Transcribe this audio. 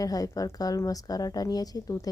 Hyper curl মাস্কারাটা নিয়েছি। 2 থেকে।